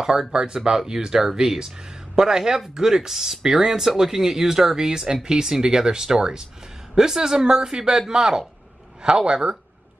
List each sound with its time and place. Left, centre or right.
0.0 s speech: right
9.0 s speech: right